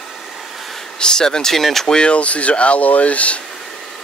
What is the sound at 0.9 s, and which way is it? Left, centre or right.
Speech, centre.